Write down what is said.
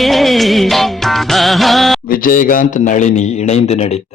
விஜயகாந்த், நளினி இணைந்து நடித்த.